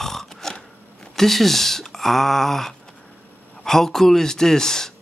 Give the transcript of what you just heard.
This is, how cool is this?